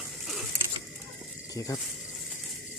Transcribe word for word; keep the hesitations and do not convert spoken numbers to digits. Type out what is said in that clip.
โอเคครับ